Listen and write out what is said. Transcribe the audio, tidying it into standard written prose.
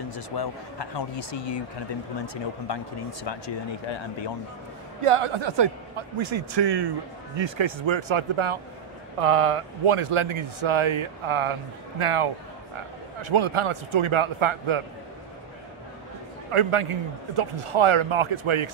As well. How do you see you kind of implementing open banking into that journey and beyond? Yeah, I'd say we see two use cases we're excited about. One is lending, as you say. Now, actually, one of the panelists was talking about the fact that open banking adoption is higher in markets where you